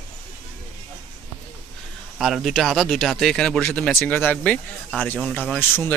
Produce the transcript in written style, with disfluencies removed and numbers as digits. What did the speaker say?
আর দুইটা হাতা, দুইটা হাতে এখানে বডির সাথে ম্যাচিং করা থাকবে। আর এই যে ওড়নাটা অনেক সুন্দর।